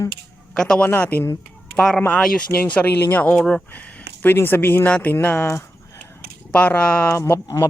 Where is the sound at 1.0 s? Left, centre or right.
Left.